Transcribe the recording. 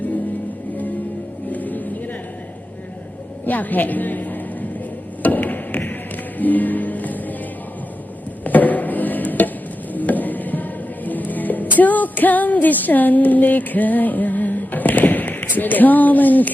ยากแท้ ทุกคำที่ฉันได้เคยเอ่ย จะขอมัน